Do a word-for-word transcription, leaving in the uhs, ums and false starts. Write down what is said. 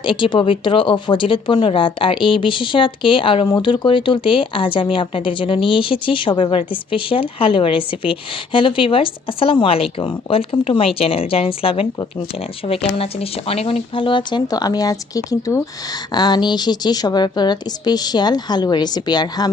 একটি পবিত্র ও ফজিলতপূর্ণ রাত, আর এই বিশেষ রাতকে আরও মধুর করে তুলতে আজ আমি আপনাদের জন্য নিয়ে এসেছি শবে বরাত স্পেশাল হালুয়া recipe. Hello viewers, আসসালামু আলাইকুম, welcome to my channel Zarin's Love and Cooking channel. সবাই কেমন আছেন? নিশ্চয়ই অনেক অনেক ভালো আছেন। তো আমি আজকে কিন্তু নিয়ে এসেছি শবে বরাত স্পেশাল হালুয়া রেসিপি। আর।